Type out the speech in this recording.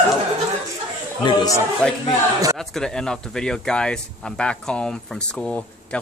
Niggas like me. That's gonna end off the video, guys. I'm back home from school.